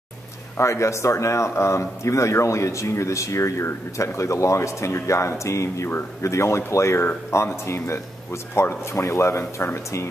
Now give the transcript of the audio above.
All right, guys, starting out, even though you're only a junior this year, you're technically the longest tenured guy on the team. You're the only player on the team that was part of the 2011 tournament team.